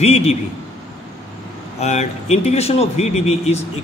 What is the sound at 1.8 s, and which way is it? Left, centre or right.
A man's voice, left.